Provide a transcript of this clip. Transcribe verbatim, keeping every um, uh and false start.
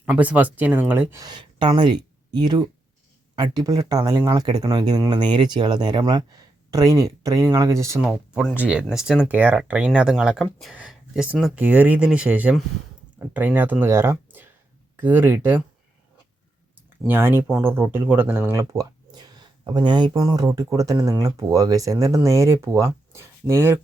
അപ്പോൾ ഫസ്റ്റ് തന്നെ നിങ്ങൾ ടണൽ, ഈ ഒരു അടിപൊളി ടണലുകളൊക്കെ എടുക്കണമെങ്കിൽ നിങ്ങൾ നേരെ ചെയ്യാനുള്ളത് നേരെ നമ്മളെ ട്രെയിന് ട്രെയിനുകളൊക്കെ ജസ്റ്റ് ഒന്ന് ഓപ്പൺ ചെയ്യുക, ജസ്റ്റ് ഒന്ന് കയറാം. ട്രെയിനിനകത്ത് നിങ്ങളൊക്കെ ജസ്റ്റ് ഒന്ന് കയറിയതിന് ശേഷം ട്രെയിനിനകത്തൊന്ന് കയറാം. കയറിയിട്ട് ഞാനീ പോണ റൂട്ടിൽ കൂടെ തന്നെ നിങ്ങൾ പോവുക. അപ്പോൾ ഞാൻ ഈ പോണ റൂട്ടിൽ കൂടെ തന്നെ നിങ്ങൾ പോവുക ഗൈസ്. എന്നിട്ട് നേരെ പോവുക, നേരെ.